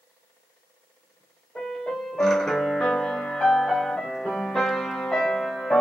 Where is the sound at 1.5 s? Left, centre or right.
Left.